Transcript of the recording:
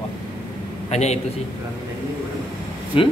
Hanya itu sih.